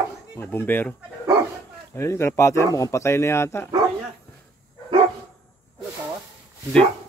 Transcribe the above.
Mga bumbero. Ayun, yung kalapati na, mukhang patay na yata. Ano to? Hindi.